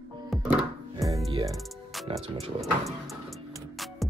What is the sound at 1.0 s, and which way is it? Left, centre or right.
Music, centre.